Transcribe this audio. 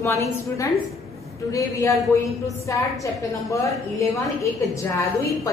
Morning, students. Today we are going to start chapter number 11, એક જાદુઈ.